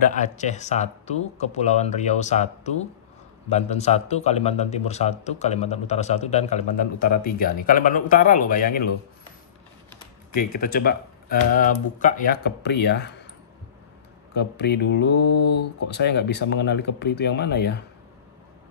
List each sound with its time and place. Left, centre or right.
0.1 s a man's voice: left
10.3 s a man's voice: left
14.3 s a man's voice: left